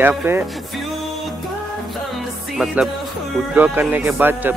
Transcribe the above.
यहाँ पे मतलब विड्रॉ करने के बाद जब।